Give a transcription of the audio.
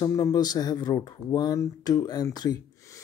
Some numbers I have wrote 1, 2 and 3.